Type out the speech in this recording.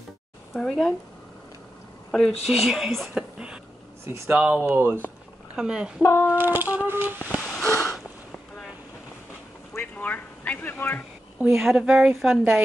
Where are we going? Hollywood Studios. See Star Wars. Come here. Whitmore. Thanks, Whitmore. We had a very fun day.